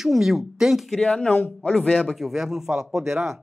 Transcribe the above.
Mil. Tem que criar? Não. Olha o verbo aqui, o verbo não fala poderá.